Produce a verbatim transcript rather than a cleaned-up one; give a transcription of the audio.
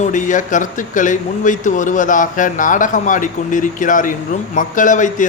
கருத்துக்களை முன்வைத்து வருவதாக நாடகமாடிக் கொண்டிருக்கிறார் என்றும், மக்களவைத்.